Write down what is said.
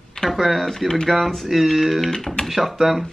Kanske skriver guns i chatten.